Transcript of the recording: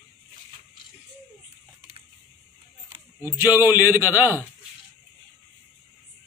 ఉద్యోగం లేదు కదా.